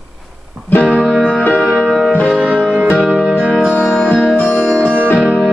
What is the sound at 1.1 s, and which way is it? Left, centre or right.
Music, centre.